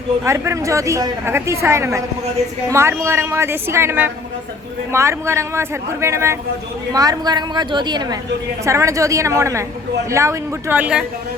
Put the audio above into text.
அருட்பெரும் ஜோதி அகத்தீசாய நம. மாறுமுக அரங்கமகா தேசிகாய நம. மாறுமுக அரங்கமகா சர்க்குருவே நம. மாறுமுக அரங்கமகா ஜோதியே நம. சரவண ஜோதியே நமோ நம. எல்லா இன்புற்று வாழ்க.